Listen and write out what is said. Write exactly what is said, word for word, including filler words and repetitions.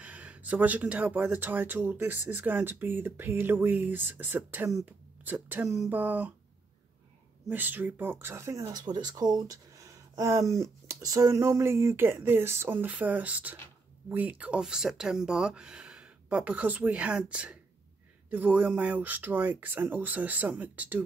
So as you can tell by the title, this is going to be the P. Louise September, September mystery box. I think that's what it's called. Um, so normally you get this on the first week of September, but because we had the Royal Mail strikes and also something to do